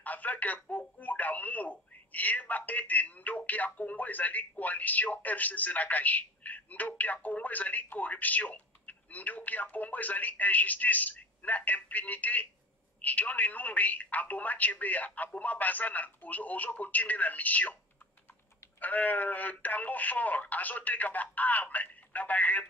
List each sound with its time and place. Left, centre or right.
0.0 s speech: left
18.8 s speech: left